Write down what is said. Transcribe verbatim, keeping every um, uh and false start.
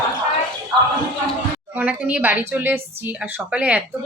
মনাকে নিয়ে বাড়ি চলে এসেছি। আর সকালে এত।